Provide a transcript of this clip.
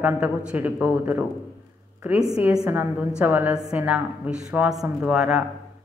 అంతకు చెడిపోవుదురు. క్రీస్తు యేసునందుంచవలసిన విశ్వాసం ద్వారా.